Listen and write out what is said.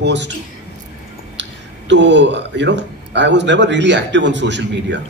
Post. तो I was never really active on social media.